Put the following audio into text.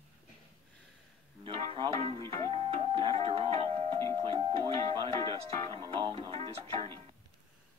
No problem, Leafy. After all, Inkling Boy invited us to come along on this journey.